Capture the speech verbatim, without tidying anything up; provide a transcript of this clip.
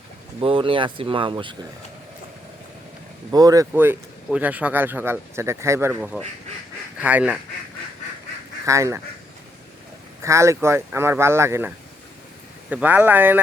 বউ নিয়ে আসছি মহা মুশকিলে। বউরে কই ওইটা সকাল সকাল সেটা খাইবার বহ, খায় না, খায় না, খালি কয় আমার ভাল লাগে না। তো ভাল লাগে না।